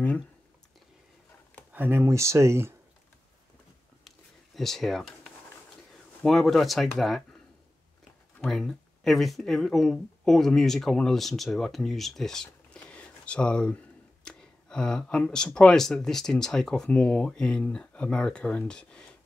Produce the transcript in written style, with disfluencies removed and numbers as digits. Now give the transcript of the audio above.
In, and then we see this here. Why would I take that when all the music I want to listen to, I can use this? So I'm surprised that this didn't take off more in America and